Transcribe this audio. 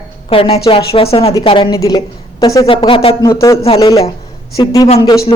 करण्याचे आश्वासन अधिकाऱ्यांनी दिले. तसेच अपघातात मृत झालेल्या सिद्धी मंगेश.